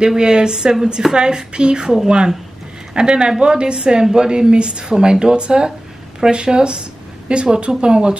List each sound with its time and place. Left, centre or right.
0.2 s a woman's voice: right